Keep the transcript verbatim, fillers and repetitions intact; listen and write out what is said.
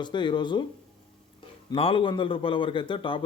వస్తే ఈరోజు నాలుగు వందల రూపాయల వరకు అయితే టాప్.